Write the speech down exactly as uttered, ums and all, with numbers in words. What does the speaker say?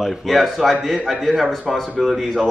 Life. Yeah, so I did I did have responsibilities. A